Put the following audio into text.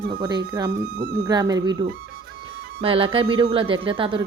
করে গ্রামের ভিডিও বা এলাকার ভিডিওগুলো দেখলে তাদের।